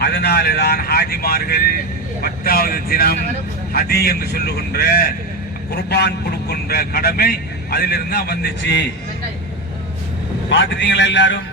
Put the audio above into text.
அதனாலதான் ஹாஜிமார்கள் 10வது தினம் ஹதி என்று சொல்லுகின்ற குர்பான் கொடுக்கின்ற கடமை அதிலிருந்து வந்துச்சு. பார்த்துட்டீங்களா எல்லாரும்?